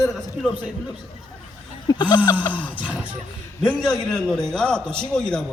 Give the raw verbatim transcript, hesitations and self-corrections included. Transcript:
내려가서 필요 없어요, 필요 없어요. 아, 잘하시네. 명작이라는 노래가 또 신곡이다 보니.